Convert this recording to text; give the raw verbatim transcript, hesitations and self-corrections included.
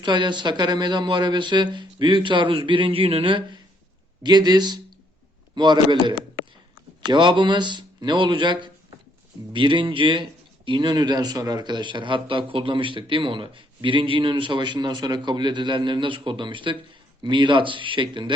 Kütahya Sakarya Meydan Muharebesi, Büyük Taarruz birinci İnönü, Gediz Muharebeleri. Cevabımız ne olacak? Birinci İnönü'den sonra arkadaşlar. Hatta kodlamıştık değil mi onu? Birinci İnönü Savaşı'ndan sonra kabul edilenleri nasıl kodlamıştık? Milat şeklinde.